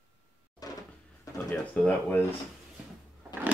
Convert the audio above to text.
So yeah, so that was.